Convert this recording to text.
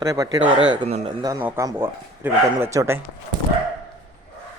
കുറേ പട്ടിയുടെ പുറകെ കേൾക്കുന്നുണ്ട്. എന്താ നോക്കാൻ പോവാം. ഒരു മിനിറ്റ് ഒന്ന് വെച്ചോട്ടെ.